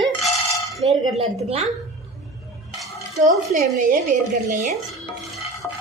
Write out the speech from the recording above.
வேர்க்கடலை எடுத்துக்கலாம். ஸ்லோ ஃப்ளேம்லேயே வேர்க்கடலையை.